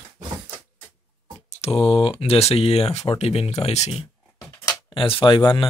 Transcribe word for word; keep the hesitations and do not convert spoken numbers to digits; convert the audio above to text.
तो जैसे ये है फोर्टी पिन का I C S five one.